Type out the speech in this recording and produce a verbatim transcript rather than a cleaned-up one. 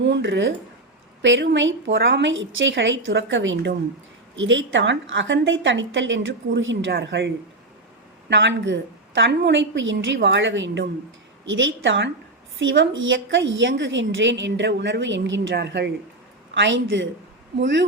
மூன்று. பெருமை, பொறாமை, இச்சைகளைத் துறக்க வேண்டும். இதைத்தான் அகந்தை தணித்தல் என்று கூறுகின்றார்கள். நான்கு. தன்முனைப்பு இன்றி வாழ வேண்டும். இதைத்தான் சிவம் இயக்க இயங்குகின்றேன் என்ற உணர்வு என்கின்றார்கள். ஐந்து. முழு.